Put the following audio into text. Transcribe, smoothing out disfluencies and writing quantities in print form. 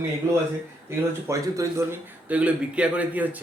এগুলো আছে, এগুলো হচ্ছে পজিটিভ তড়িৎধর্মী। তো এগুলো বিক্রিয়া করে কি হচ্ছে?